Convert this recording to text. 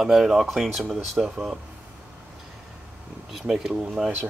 I'm at it, I'll clean some of this stuff up. Just make it a little nicer.